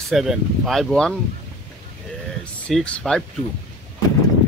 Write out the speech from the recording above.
751652।